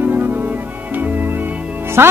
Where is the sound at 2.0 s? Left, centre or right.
Right.